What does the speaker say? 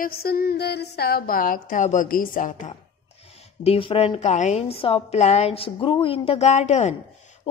एक सुंदर सा बाग था, बगीचा था। Different kinds of plants grew in the garden.